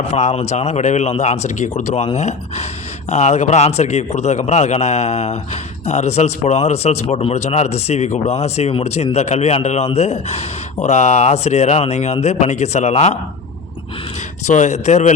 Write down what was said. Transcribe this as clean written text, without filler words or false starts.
பண்ண ஆரம்பித்தாங்கன்னா விரைவில் வந்து ஆன்சர் கீ கொடுத்துருவாங்க. அதுக்கப்புறம் ஆன்சர் கீ கொடுத்ததுக்கப்புறம் அதுக்கான ரிசல்ட்ஸ் போடுவாங்க. ரிசல்ட்ஸ் போட்டு முடிச்சோன்னா அடுத்து சிவி கூப்பிடுவாங்க. சிவி முடித்து இந்த கல்வி ஆண்டில் வந்து ஒரு ஆசிரியராக நீங்கள் வந்து பணிக்கு செல்லலாம். ஸோ தேர்வு.